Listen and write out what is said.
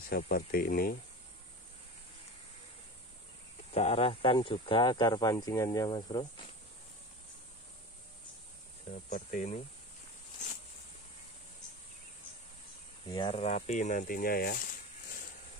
Seperti ini. Kita arahkan juga akar pancingannya Mas Bro. Seperti ini. Biar rapi nantinya ya.